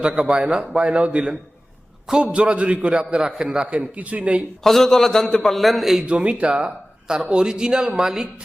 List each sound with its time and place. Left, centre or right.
0.0 s a man's voice: centre
4.6 s a man's voice: centre
6.1 s speech: right